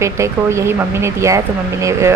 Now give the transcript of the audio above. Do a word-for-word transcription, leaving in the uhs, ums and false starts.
बेटे को यही मम्मी ने दिया है, तो मम्मी ने।